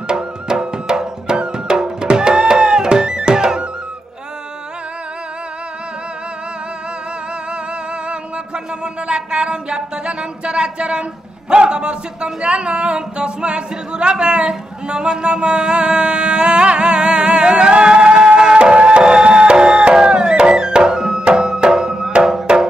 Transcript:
ଅଖଣ୍ଡମଣ୍ଡଳାକାରଂ ବ୍ୟାପ୍ତଂ येନ ଚରାଚରଂ ତଦ୍ଦର୍ଶିତଂ येନ ତସ୍ମୈ ଶ୍ରୀ ଗୁରବେ ନମୋ ନମଃ।